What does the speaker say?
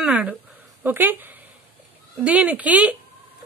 అన్నాడు. ఓకే, దీనికి